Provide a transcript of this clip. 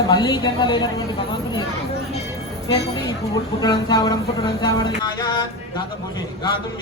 మళ్ళీ జన్మ లేనటువంటి భగవంతుని చేరుకుంటే ఇప్పుడు పుట్టడం చావడం పుట్టడం చావడం. దాంతో.